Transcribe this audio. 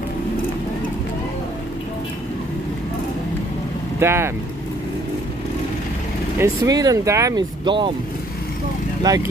Dam. In Sweden, dam is dam. Like.